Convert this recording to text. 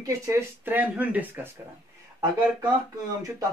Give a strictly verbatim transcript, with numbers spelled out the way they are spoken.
वुनकस ترٛٮ۪ن ہُنٛد ڈِسکس کران۔ اگر کانٛہہ کٲم چھُ تَتھ۔